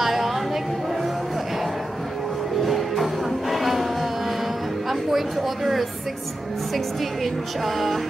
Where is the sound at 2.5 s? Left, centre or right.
Centre.